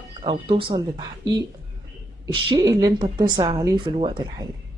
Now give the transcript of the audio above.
أو توصل لتحقيق الشيء اللي انت بتسعى عليه في الوقت الحالي.